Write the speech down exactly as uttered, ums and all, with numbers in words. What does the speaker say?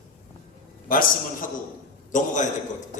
말씀은 하고 넘어가야 될 것 같아요.